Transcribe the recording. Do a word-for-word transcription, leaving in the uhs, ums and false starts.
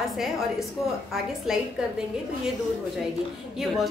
है और इसको आगे स्लाइड कर देंगे तो ये दूर हो जाएगी। ये।